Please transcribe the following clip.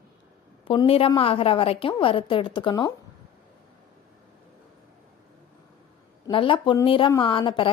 பொன்னிறம் ஆகிற வரைக்கும் வறுத்து எடுத்துக்கணும். நல்லா பொன்னிறம் ஆன பிறகு.